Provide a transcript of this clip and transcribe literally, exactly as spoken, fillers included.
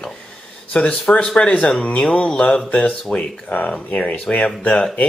So this first spread is a new love this week, um, Aries. We have the